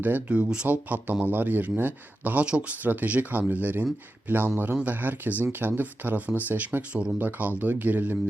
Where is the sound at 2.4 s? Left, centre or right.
Centre.